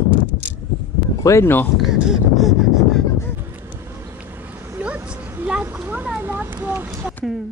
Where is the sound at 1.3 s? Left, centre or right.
Left.